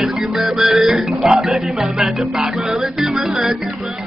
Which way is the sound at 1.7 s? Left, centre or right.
Right.